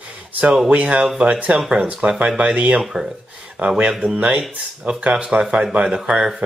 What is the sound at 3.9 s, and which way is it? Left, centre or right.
Speech, right.